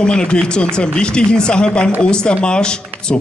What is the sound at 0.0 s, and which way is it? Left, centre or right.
A man's voice, centre.